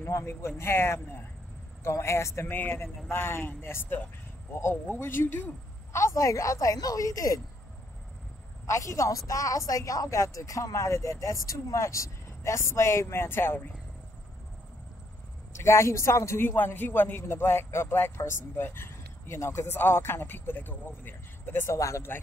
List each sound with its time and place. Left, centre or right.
0.2 s speech: left
2.5 s speech: left
5.9 s speech: left
8.6 s speech: left
15.5 s speech: left
16.3 s speech: left
21.6 s speech: left